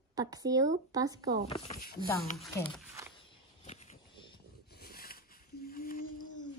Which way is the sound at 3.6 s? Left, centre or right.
Left.